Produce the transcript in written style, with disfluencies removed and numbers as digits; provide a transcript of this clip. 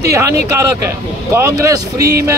ही हानिकारक है। कांग्रेस फ्री में।